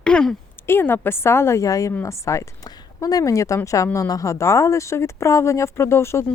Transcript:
І написала я їм на сайт. Вони мені там чемно нагадали, що відправлення впродовж